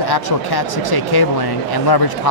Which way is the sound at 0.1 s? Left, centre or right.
Left.